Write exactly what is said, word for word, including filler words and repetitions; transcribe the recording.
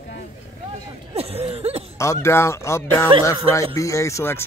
Up, down, up, down, left, right, B, A, select.